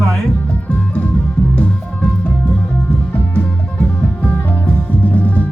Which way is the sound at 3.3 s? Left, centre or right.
Left.